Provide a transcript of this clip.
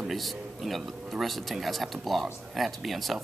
You know, the rest of the 10 guys have to block and have to be unselfish.